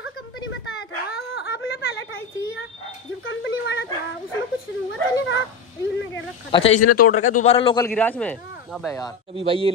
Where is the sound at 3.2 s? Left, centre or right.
Left.